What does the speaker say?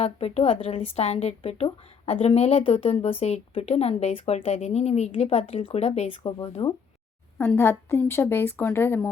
ಹಾಕ್ಬಿಟ್ಟು ಅದರಲ್ಲಿ ಸ್ಟ್ಯಾಂಡ್ ಇಟ್ಬಿಟ್ಟು ಅದ್ರ ಮೇಲೆ ತೂತೊಂದು ಬೋಸೆ ಇಟ್ಬಿಟ್ಟು ನಾನು ಬೇಯಿಸ್ಕೊಳ್ತಾ ಇದ್ದೀನಿ. ನೀವು ಇಡ್ಲಿ ಪಾತ್ರೆಲಿ ಕೂಡ ಬೇಯಿಸ್ಕೋಬೋದು. ಒಂದು 10 ನಿಮಿಷ ಬೇಯಿಸ್ಕೊಂಡ್ರೆ.